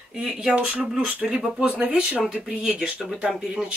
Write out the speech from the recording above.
И я уж люблю, что либо поздно вечером ты приедешь, чтобы там переночевать.